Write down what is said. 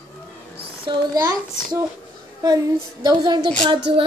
So that's the ones, those are the Godzilla.